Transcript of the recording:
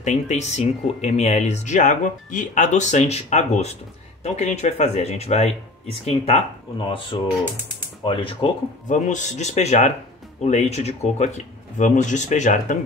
75 ml de água e adoçante a gosto. Então o que a gente vai fazer? A gente vai esquentar o nosso óleo de coco. Vamos despejar o leite de coco aqui. Vamos despejar também.